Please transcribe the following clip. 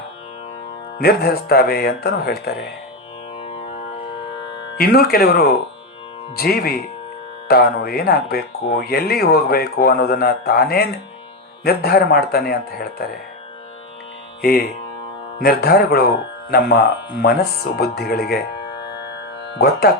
ನಿರ್ಧರಿಸ್ತವೆ ಅಂತಲೂ ಹೇಳ್ತಾರೆ. ಇನ್ನೂ ಕೆಲವರು ಜೀವಿ ತಾನು ಏನಾಗಬೇಕು, ಎಲ್ಲಿಗೆ ಹೋಗಬೇಕು ಅನ್ನೋದನ್ನು ತಾನೇ ನಿರ್ಧಾರ ಮಾಡ್ತಾನೆ ಅಂತ ಹೇಳ್ತಾರೆ. ಈ ನಿರ್ಧಾರಗಳು ನಮ್ಮ ಮನಸ್ಸು ಬುದ್ಧಿಗಳಿಗೆ ಗೊತ್ತಾಗ್ತವೆ.